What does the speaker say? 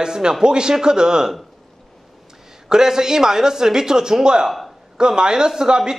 있으면 보기 싫거든. 그래서 이 마이너스를 밑으로 준 거야. 그 마이너스가